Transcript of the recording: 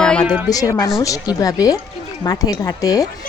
আমাদের দেশের মানুষ কিভাবে মাঠে ঘাটে।